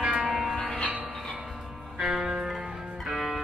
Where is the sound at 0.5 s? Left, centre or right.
Left.